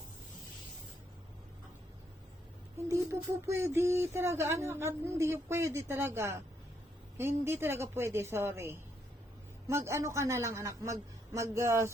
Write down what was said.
Hindi po pwede talaga, anak. At hindi pwede talaga. Hindi talaga pwede, sorry. Mag-ano ka na lang, anak. Mag